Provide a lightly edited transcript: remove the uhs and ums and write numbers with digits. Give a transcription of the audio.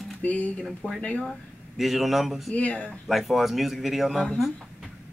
Big and important they are? Digital numbers? Yeah. Like far as music video numbers? Uh-huh.